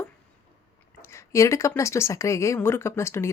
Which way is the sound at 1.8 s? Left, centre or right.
Left.